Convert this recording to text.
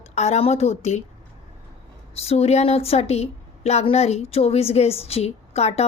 आरामात होतील. सूर्यनथसाठी लागणारी 24 गेजची काटा.